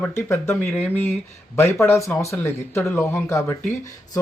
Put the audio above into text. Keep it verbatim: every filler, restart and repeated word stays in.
కాబట్టి పెద్ద మీరేమీ భయపడాల్సిన అవసరం లేదు, ఇత్తడి లోహం కాబట్టి. సో.